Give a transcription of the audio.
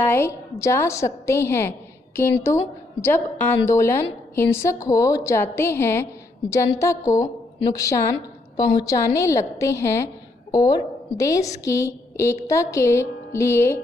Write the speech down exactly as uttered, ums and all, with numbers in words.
लाए जा सकते हैं, किंतु जब आंदोलन हिंसक हो जाते हैं, जनता को नुकसान पहुंचाने लगते हैं और देश की एकता के लिए।